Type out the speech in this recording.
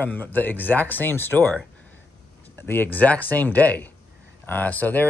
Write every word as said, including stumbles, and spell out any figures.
From the exact same store, the exact same day. Uh, so there.